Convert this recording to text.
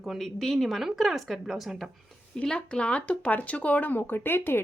దీన్ని మనం cross cut blouse అంటాం. ఇలా క్లాత్ పరుచుకోవడం ఒకటే తేడా.